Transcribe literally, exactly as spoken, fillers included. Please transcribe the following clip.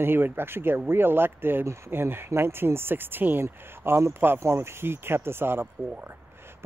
He would actually get reelected in nineteen sixteen on the platform of he kept us out of war.